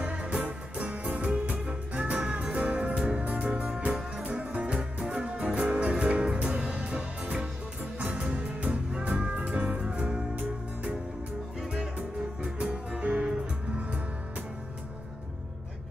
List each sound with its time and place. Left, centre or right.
0.0 s music: right
1.3 s music: right
12.4 s music: centre